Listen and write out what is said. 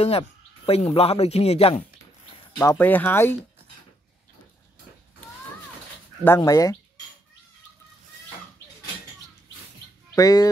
ងពេញកំឡោះដូចគ្នាអញ្ចឹងដល់ពេលហើយដឹងមិនហីពេល។